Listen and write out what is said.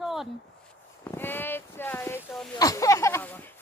On. Ei se on jo.